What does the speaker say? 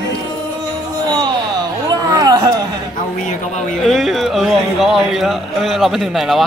เอาวีก็เอาวี เออมันก็เอาวีแล้วเออเราไปถึงไหนแล้ววะ